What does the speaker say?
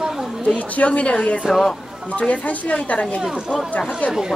이제 이 지역민에 의해서 이쪽에 산신령이 있다는 얘기 듣고 자, 학교에 보고.